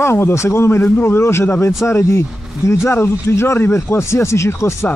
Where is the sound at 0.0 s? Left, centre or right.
Left.